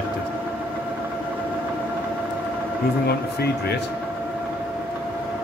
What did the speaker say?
Moving on to feed rate.